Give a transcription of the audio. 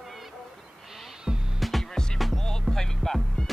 You receive the ball, play me back.